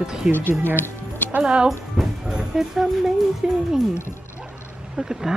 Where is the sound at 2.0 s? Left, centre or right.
Centre.